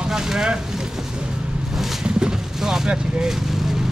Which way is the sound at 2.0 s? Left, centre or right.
Centre.